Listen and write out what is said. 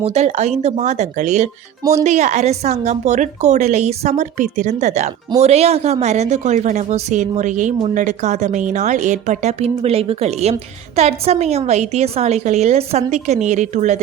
முதல் 5 மாதங்களில் முந்தைய அரசாங்கம் பொருட்கோடலை சமர்ப்பித்திருந்தது. முறையாக மருந்து கொள்வனவு செயன்முறையை முன்னெடுக்காதமையினால் ஏற்பட்ட பின்விளைவுகளை தற்சமயம் வைத்தியசாலைகளில் சந்திக்க நேரிட்டுள்ளது.